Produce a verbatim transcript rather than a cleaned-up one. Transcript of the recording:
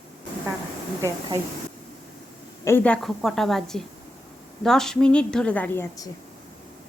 দাঁড়া দেখাই। এই দেখো কটা বাজে, দশ মিনিট ধরে দাঁড়িয়ে আছে।